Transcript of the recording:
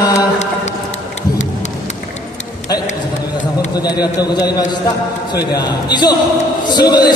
はい、大阪の皆さん本当にありがとうございました。それでは以上、スーパーで。